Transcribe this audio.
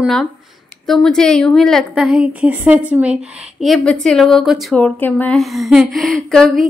ना तो मुझे यूं ही लगता है कि सच में ये बच्चे लोगों को छोड़ के मैं कभी।